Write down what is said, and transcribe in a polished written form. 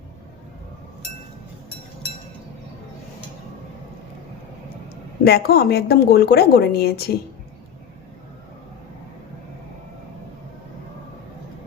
দেখো আমি একদম গোল করে গড়ে নিয়েছি।